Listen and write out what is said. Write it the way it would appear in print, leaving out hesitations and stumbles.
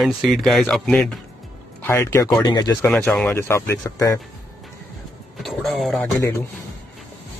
And seat guys अपने height के according adjust करना चाहूँगा, जैसा आप देख सकते हैं। थोड़ा और आगे ले लूँ।